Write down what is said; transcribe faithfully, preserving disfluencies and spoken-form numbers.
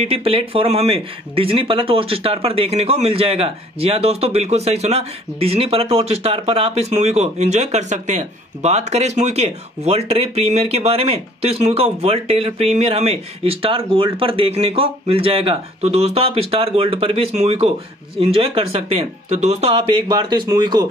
Platform हमें Disney plus Hotstar पर देखने को मिल जाएगा। जी हाँ दोस्तों, बिल्कुल सही सुना, Disney plus Hotstar पर आप इस मूवी को एंजॉय कर सकते हैं। बात करें इस मूवी के world trailer premiere के बारे में, तो इस मूवी का world trailer premiere हमें स्टार गोल्ड पर देखने को मिल जाएगा। तो दोस्तों आप स्टार गोल्ड पर भी इस मूवी को एंजॉय कर सकते हैं। तो दोस्तों आप एक बार तो इस मूवी को।